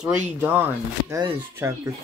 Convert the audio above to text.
3 done. That is chapter